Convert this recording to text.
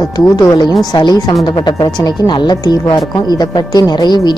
தூதுவளையும் சளி சம்மந்தப்பட்ட பிரச்சனைக்கு நல்ல தீர்வாக இருக்கும். இதை பற்றி நிறைய வீடியோ.